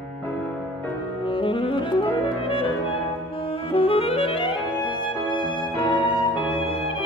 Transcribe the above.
(no speech)